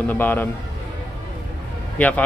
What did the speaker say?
On the bottom. Yeah, if I